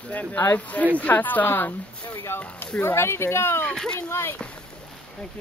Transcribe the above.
I've passed on There we go. through We're ready to laughter. go. Green light.